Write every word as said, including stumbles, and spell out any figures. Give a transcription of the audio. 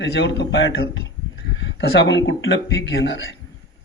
त्याच्यावर तो पाया ठरतो. तसं आपण कुठलं पीक घेणार आहे.